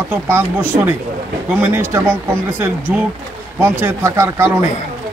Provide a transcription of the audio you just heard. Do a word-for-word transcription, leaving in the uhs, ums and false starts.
গত পাঁচ বছরে কমিউনিস্ট এবং কংগ্রেসের জোট মঞ্চে থাকার কারণে।